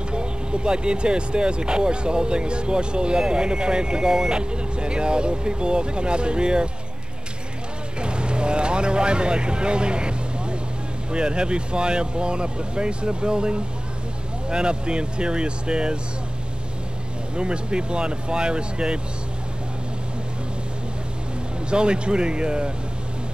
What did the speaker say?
Looked like the interior stairs were torched. The whole thing was scorched all the way up. The window frames were going, and there were people all coming out the rear. On arrival at the building, we had heavy fire blowing up the face of the building and up the interior stairs. Numerous people on the fire escapes. It was only through the